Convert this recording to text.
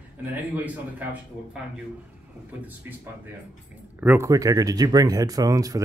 And then anyway you sit on the couch, it will find you. We'll put the sweet spot there. Real quick, Edgar, did you bring headphones for the